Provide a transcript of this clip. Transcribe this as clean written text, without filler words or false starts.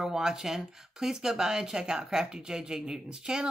For watching. Please go by and check out Crafty JJ Newton's channel.